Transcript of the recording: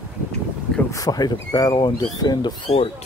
Go fight a battle and defend a fort.